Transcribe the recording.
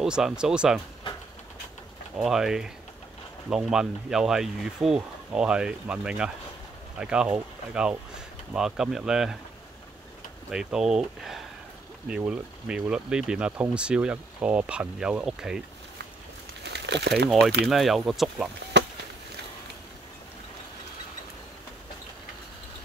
早晨，早晨，我係農民，又係漁夫，我係文明啊！大家好，大家好。咁啊，今日呢嚟到苗栗呢邊啊，通宵一個朋友嘅屋企，屋企外邊呢有個竹林。